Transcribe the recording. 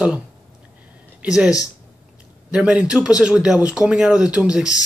It says, there met him two possessed with devils coming out of the tombs.